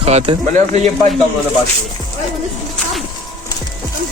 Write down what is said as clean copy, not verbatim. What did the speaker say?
Хати. Мене вже єбать давно не бачили.